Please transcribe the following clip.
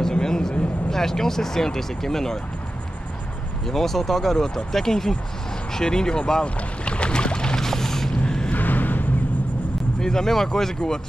Mais ou menos aí. É, acho que é uns 60, esse aqui é menor. E vamos soltar o garoto, ó. Até que enfim, cheirinho de robalo. Fez a mesma coisa que o outro.